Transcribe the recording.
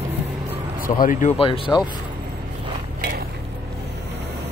So how do you do it by yourself?